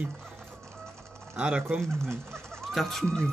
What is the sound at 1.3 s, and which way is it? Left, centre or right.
Speech, centre.